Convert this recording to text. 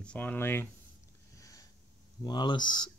Finally, wireless.